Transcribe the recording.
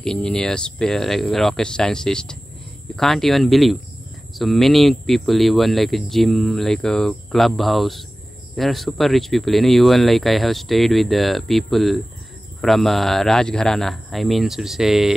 Engineers, like rocket scientist. You can't even believe. So many people, even like a gym, like a clubhouse, they are super rich people. You know, even like I have stayed with the people from Rajgharana. I mean to say